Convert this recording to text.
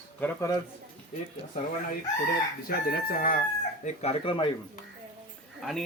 खरोखरच एक सर्वांना एक पुढे दिशा देण्याचा हा एक कार्यक्रम आहे. आणि.